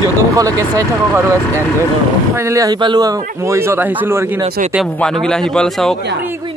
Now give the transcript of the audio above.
ভিডিঅ'টো সকলোকে চাই থাকক আৰু এনজয় কৰক। ফাইনেলি আহি পালোঁ মই য'ত আহিছিলোঁ আৰু কিনে। এতিয়া মানুহগিলা আহি পাল, চাওক।